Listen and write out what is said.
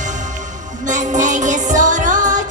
В мене є сорочка.